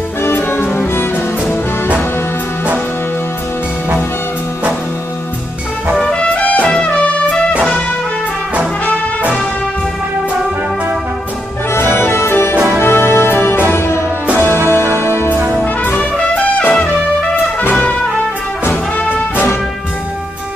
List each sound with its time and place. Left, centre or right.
0.2 s music: left
6.0 s music: left
11.7 s music: left
13.7 s music: left
15.6 s brass instrument: left
16.5 s music: left